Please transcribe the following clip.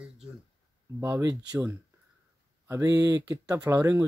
22 जून। अभी कितना फ्लावरिंग?